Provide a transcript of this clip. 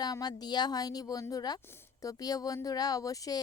আমার দেওয়া হয়নি বন্ধুরা। তো প্রিয় বন্ধুরা, অবশ্যই।